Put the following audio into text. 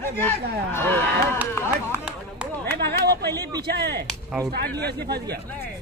नहीं भागा, वो पहले ही पीछे है। आउट। स्टार्ट लिया, इसलिए फंस गया।